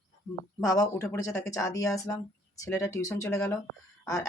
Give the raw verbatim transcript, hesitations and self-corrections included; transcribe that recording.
বাবা উঠে পড়েছে, তাকে চা দিয়ে আসলাম। ছেলেটা টিউশন চলে গেল। আর।